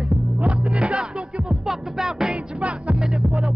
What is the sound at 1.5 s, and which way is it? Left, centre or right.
Music, centre.